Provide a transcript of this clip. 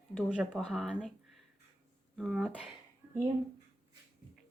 Дуже поганий. От. І